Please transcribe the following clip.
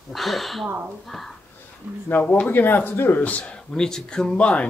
Okay. Wow. Now what we're going to have to do is we need to combine.